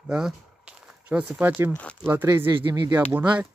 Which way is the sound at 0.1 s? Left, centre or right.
Centre.